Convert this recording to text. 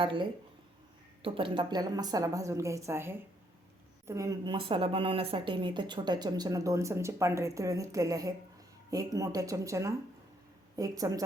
कारले तोपर्यंत आपल्याला मसाला भाजून घ्यायचा आहे. तुम्ही मसाला बनवण्यासाठी मी इथं छोट्या चमच्यानं 2 चमचे पांढरे तीळ घेतलेले आहेत. एक मोठ्या चमच्यानं 1 चमचा.